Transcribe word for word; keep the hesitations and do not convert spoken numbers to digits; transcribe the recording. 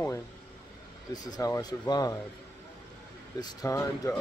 This is how I survive. It's time to